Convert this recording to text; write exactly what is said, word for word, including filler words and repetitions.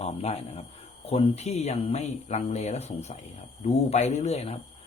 อมได้นะครับ คนที่ยังไม่ลังเลและสงสัยครับ ดูไปเรื่อยๆนะครับ